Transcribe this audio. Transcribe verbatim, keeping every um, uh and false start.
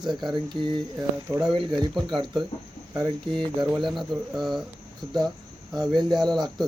कारण की अ, थोडा वेळ घरी पण काढतो आहे, कारण की घरवाल्यांना थो अ, सुद्धा अ, वेळ द्यायला लागतो.